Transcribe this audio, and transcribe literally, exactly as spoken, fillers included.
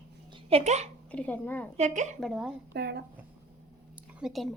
ಯಾಕೆ? ಕ್ರಿಕೆಟ್ನ? ಯಾಕೆ? ಬೇಡವಾ? ಬೇಡ. ಮತ್ತೇನು?